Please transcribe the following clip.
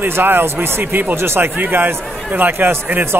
These aisles, we see people just like you guys and like us, and it's